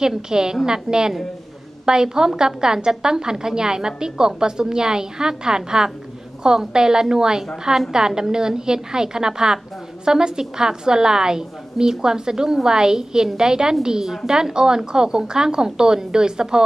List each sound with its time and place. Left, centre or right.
0.0 s a woman's voice: centre